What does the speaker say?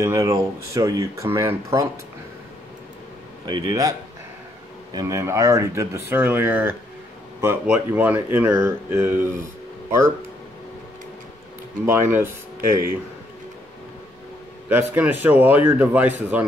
And it'll show you command prompt. So you do that. And then I already did this earlier, but what you want to enter is ARP minus A. That's going to show all your devices on